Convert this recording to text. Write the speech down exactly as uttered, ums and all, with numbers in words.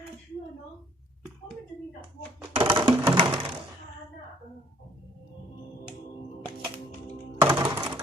น่าเชื่อเนาะ ว่ามันจะมีดอกบัว ทานอ่ะ